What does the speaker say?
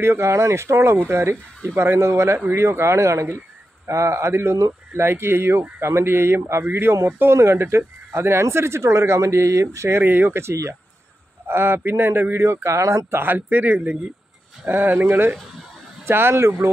Video കാണാൻ ഇഷ്ടമുള്ള കൂട്ടുകാർ ഈ പറയുന്നത് പോലെ വീഡിയോ കാണുകയാണെങ്കിൽ അതിലൊന്ന് ലൈക്ക് ചെയ്യുകയും കമൻറ്റ് ചെയ്യുകയും ആ വീഡിയോ മൊത്തം ഒന്ന് കണ്ടിട്ട് അതിനനുസരിച്ചിട്ടുള്ളൊരു കമൻറ്റ് ചെയ്യുകയും ഷെയർ ചെയ്യുകയും ഒക്കെ ചെയ്യുക. പിന്നെ എന്റെ വീഡിയോ കാണാൻ താല്പര്യമില്ലെങ്കിൽ നിങ്ങൾ ചാനൽ.